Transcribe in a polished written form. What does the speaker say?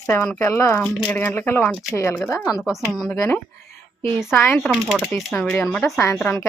7 కల్లా, 7 గంటలకల్లా వంట చేయాలి కదా, అందుకోసం ముందుగానే ఈ సాయంత్రం పూట తీసిన వీడియో అనమాట. సాయంత్రానికి.